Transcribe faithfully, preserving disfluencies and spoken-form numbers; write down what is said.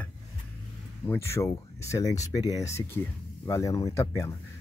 Muito show, excelente experiência aqui, valendo muito a pena.